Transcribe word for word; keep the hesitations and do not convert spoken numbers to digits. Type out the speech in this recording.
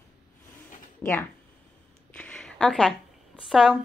Yeah. Okay, so.